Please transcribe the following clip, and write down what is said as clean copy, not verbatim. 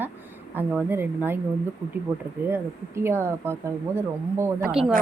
அங்கே வந்து 2 நாய்ங்க வந்து குட்டி போட்டிருக்கு. அந்த குட்டியாக பார்க்கும் போது ரொம்ப வந்து வாக்கிங்.